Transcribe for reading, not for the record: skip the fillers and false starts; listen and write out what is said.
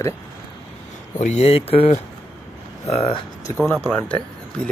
और ये एक तिकोना प्लांट है, पीले।